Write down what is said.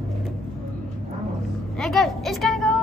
There it goes. It's gonna go.